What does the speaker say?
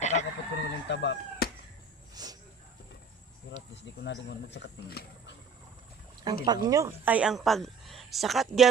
Makakapot ko naman ng tabak. Pero at least di ko na din magsakat ng Ang pagnyog ay ang pagsakat.